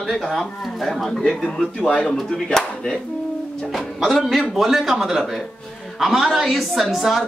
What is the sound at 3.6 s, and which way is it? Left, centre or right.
Speech, centre.